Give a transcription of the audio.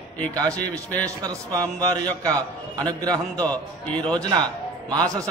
ఈ కాశీ విశ్వేశ్వర స్వామి వారి యొక్క అనుగ్రహంతో ఈ రోజున మాస.